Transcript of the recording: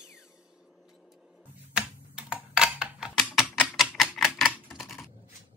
(no speech)